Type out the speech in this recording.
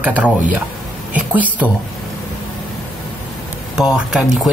Troia. E questo? Porca di quella.